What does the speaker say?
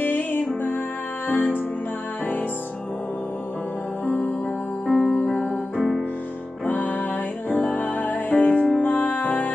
And my soul, my life, my